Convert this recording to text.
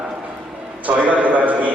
저희가 개발 중인